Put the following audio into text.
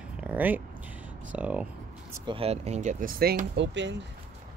All right, so let's go ahead and get this thing open.